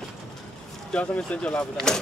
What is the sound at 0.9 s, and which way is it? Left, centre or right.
Speech, centre.